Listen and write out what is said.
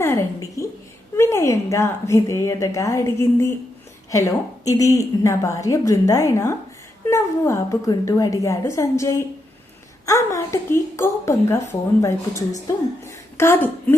రండి వినయంగా విధేయతగా అడిగింది. హలో, ఇది నా భార్య బృందాయనా? నవ్వు ఆపుకుంటూ అడిగాడు సంజయ్. ఆ మాటకి కోపంగా ఫోన్ వైపు చూస్తూ, కాదు, మీ